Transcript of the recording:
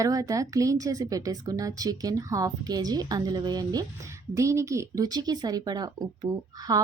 తర్వాత క్లీన్ చేసి పెట్టేసుకున్న chicken half KG అందులో వేయండి. దీనికి రుచికి సరిపడా ఉప్పు,